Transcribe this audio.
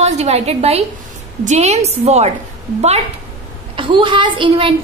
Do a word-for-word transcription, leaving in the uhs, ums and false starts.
Was divided by James Watt, but who has invented?